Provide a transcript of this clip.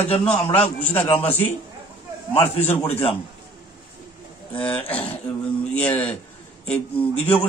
জন্য আমরা ঘুষিদা গ্রামবাসী মার্চ পিছন করেছিলাম। এই ভিডিও।